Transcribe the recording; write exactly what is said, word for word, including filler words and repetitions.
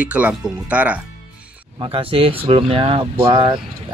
Ke Lampung Utara. Makasih sebelumnya buat.